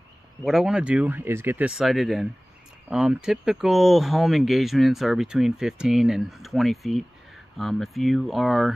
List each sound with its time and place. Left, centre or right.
0.4 s speech: centre